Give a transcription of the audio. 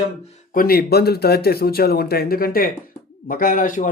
కొన్ని ఇబ్బందులు తలెత్తే సూచనలు ఉంటాయి. ఎందుకంటే మకర రాశి.